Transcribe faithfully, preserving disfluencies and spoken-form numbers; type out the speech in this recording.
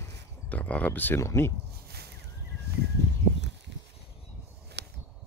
Da war er bisher noch nie.